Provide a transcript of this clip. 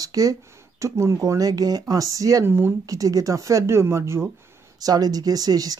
Paske tout moun konnen gen ansyèn moun ki te gentan fè demand yo, sa vle di ke se jis.